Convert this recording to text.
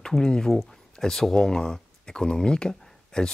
Tous les niveaux, elles seront économiques, elles